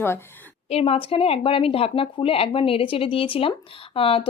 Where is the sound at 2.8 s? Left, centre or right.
Left.